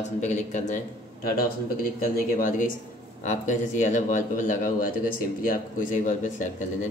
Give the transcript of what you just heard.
Option पे click करना है। थर्ड ऑप्शन पे क्लिक करने के बाद गाइस आपका जैसे ये अलग वॉलपेपर लगा हुआ है तो गाइस सिंपली आपको कोई सा भी वॉलपेपर सेलेक्ट कर लेना है।